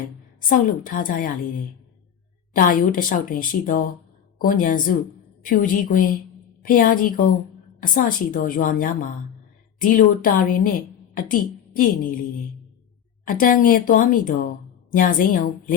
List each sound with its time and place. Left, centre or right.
0.3 s a woman's voice: left
2.6 s a woman's voice: left
13.2 s a woman's voice: left